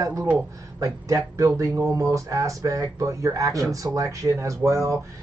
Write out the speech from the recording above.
That little like deck building almost aspect, but your action selection as well.